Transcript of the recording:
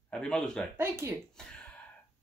Happy Mother's Day. Thank you.